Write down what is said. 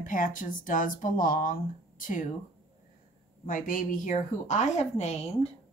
Patches does belong to my baby here, who I have named.